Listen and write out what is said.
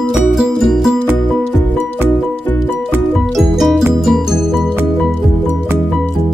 (no speech)